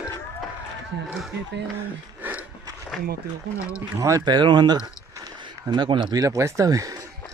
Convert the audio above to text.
¿Qué pedo, güey? Me motivó con la música. No, el Pedro anda con la pila puesta, güey.